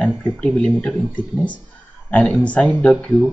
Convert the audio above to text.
and 50 mm in thickness, and inside the cube